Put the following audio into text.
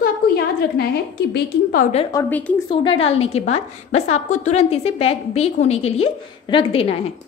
तो आपको याद रखना है कि बेकिंग पाउडर और बेकिंग सोडा डालने के बाद बस आपको तुरंत इसे बेक होने के लिए रख देना है।